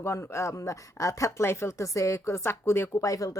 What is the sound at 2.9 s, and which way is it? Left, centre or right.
Speech, left.